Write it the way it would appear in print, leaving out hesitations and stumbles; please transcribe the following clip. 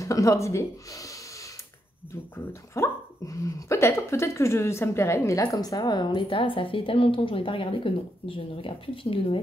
Un ordre d'idée. Donc voilà. Peut-être que ça me plairait, mais là, comme ça, en l'état, ça fait tellement longtemps que j'en ai pas regardé que non, je ne regarde plus de films de Noël.